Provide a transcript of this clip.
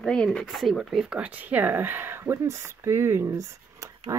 Then let's see what we've got here. Wooden spoons. I